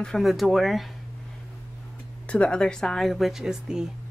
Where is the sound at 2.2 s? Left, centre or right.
Centre.